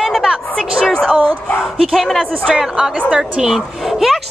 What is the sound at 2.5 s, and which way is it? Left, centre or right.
Speech, centre.